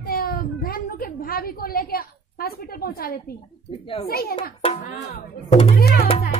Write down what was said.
घर के भाभी को लेके हॉस्पिटल पहुंचा देती है। सही है ना? क्या होता है?